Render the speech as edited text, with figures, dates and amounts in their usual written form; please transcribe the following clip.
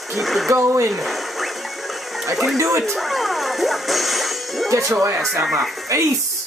Keep it going. I can do it. Get your ass out my face.